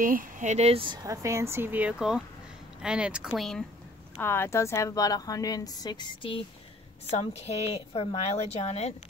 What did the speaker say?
It is a fancy vehicle and it's clean. It does have about 160 some K for mileage on it.